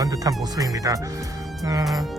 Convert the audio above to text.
듯한 모습입니다.